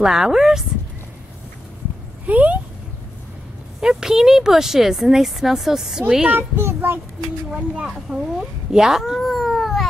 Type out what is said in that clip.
Flowers? Hey? They're peony bushes and they smell so sweet. We got these like these ones at home. Yeah. Ooh,